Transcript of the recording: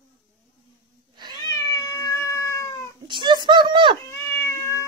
Ce să fac, mă?